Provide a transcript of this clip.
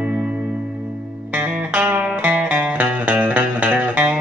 (no speech)